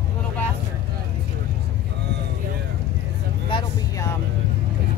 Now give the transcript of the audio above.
Little bastard. Oh, yeah. That'll be.